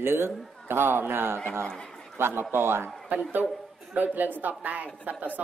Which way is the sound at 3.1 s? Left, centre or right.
Right.